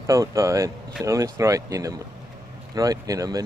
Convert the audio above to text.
Sanotaan, että se oli Straittina.